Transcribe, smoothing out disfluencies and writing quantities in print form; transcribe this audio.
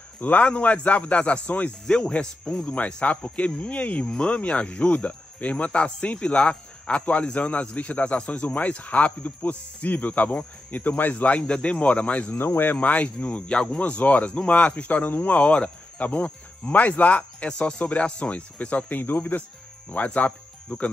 Lá no WhatsApp das ações eu respondo mais rápido, porque minha irmã me ajuda. Minha irmã tá sempre lá atualizando as listas das ações o mais rápido possível, tá bom? Então, mas lá ainda demora, mas não é mais de algumas horas, no máximo estourando uma hora, tá bom? Mas lá é só sobre ações. O pessoal que tem dúvidas, no WhatsApp do canal.